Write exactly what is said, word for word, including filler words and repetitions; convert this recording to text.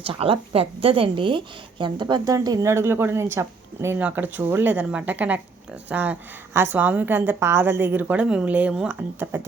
చాలా పెద్దదండి. ఎంత పెద్ద అంటే ఎన్ని అడుగులు కూడా నేను చెప్ నేను అక్కడ చూడలేదనమాట. కానీ ఆ స్వామికి అంత పాదాల దగ్గర కూడా మేము లేము, అంత పెద్ద.